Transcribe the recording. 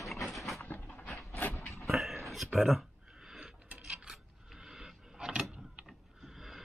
It's better.